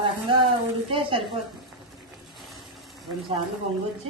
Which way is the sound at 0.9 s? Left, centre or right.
Centre.